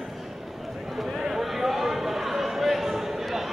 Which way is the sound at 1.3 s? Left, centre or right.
Centre.